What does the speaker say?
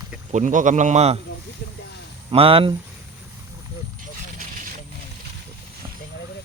ฝนก็กำลังมา มัน